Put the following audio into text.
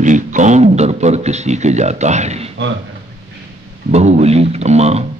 कौन दर पर किसी के जाता है। बहु बोली अम्मा।